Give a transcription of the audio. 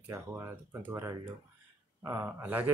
క్యా హువా పంత్ వరల్డ్లో. అలాగే.